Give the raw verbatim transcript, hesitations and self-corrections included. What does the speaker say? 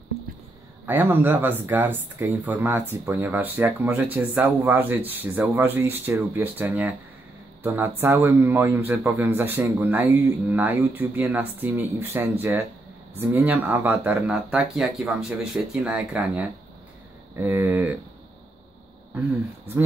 A ja mam dla was garstkę informacji, ponieważ jak możecie zauważyć, zauważyliście lub jeszcze nie, to na całym moim, że powiem, zasięgu, na, na YouTubie, na Steamie i wszędzie zmieniam awatar na taki, jaki wam się wyświetli na ekranie. Yy, zmieniam.